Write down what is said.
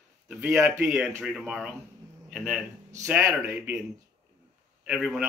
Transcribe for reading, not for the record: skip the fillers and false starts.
The VIP entry tomorrow, and then Saturday being everyone